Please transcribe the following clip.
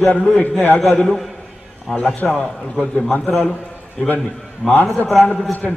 పూజారులు, యజ్ఞ యాగాదులు, లక్ష కొద్ది మంత్రాలు, ఇవన్నీ. మానస ప్రాణ ప్రతిష్ఠ.